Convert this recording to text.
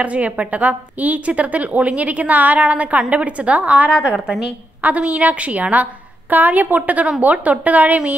ചെയ്യപ്പെട്ടത്. ഈ ചിത്രത്തിൽ ഒളിഞ്ഞിരിക്കുന്ന ആരാണെന്ന് കണ്ടുപിടിച്ചത് ആരാധകർ തന്നെ. അത് മീനാക്ഷിയാണ്. കാവ്യ പൊട്ടുതൊടുമ്പോൾ തൊട്ടുതാഴെ.